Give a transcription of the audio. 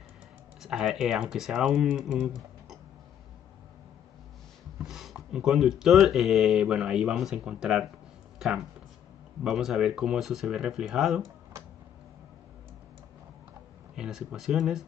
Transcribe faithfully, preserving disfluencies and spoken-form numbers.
Eh, aunque sea un, un, un conductor, eh, bueno, ahí vamos a encontrar campo. Vamos a ver cómo eso se ve reflejado en las ecuaciones.